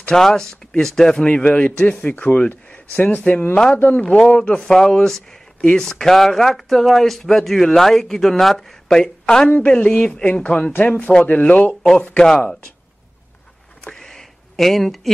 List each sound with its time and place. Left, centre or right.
0.1 s speech: centre
1.2 s a man's voice: left
4.0 s a man's voice: centre
9.5 s a man's voice: left
12.2 s speech: centre
13.9 s a sound: centre